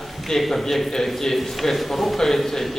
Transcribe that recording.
тих об'єктів, які швидко рухаються, які